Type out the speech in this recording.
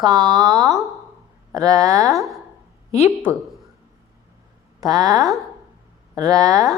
கா ர இப்பு ப ர.